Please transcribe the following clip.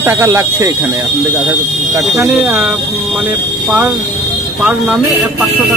টাকা লাগছে এখানে আপনাদের আধার কার্ড? এখানে মানে পার নামে 500 টাকা।